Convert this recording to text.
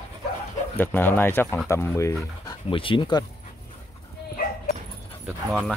Đực này hôm nay chắc khoảng tầm 19 cân. Đực non.